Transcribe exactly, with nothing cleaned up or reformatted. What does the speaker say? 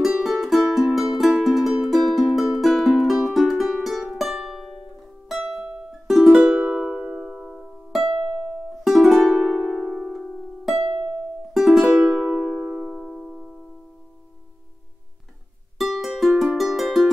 (no speech)